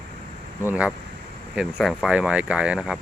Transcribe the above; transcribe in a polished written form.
นู่นครับ เห็นแสงไฟมาไกลนะครับ